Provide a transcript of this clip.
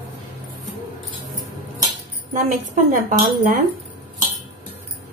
நான் மிக்ஸ் பண்ணுற பாலில்.